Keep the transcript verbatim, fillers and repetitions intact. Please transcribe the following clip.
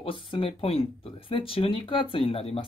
おすすめポイントですね。中肉厚になります。